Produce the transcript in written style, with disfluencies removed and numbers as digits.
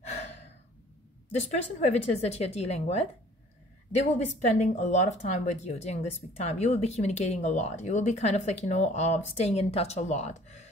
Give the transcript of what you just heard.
This person, whoever it is that you're dealing with, they will be spending a lot of time with you during this week time. You will be communicating a lot. You will be kind of like, you know, staying in touch a lot.